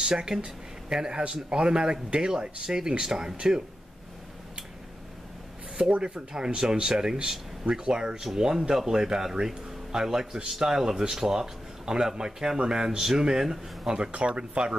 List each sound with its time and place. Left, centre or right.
0.3 s speech: right
5.9 s speech: right
6.1 s speech: right
8.2 s speech: centre; by 14.8 s right